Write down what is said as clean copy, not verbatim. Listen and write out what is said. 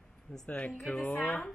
Is that cool?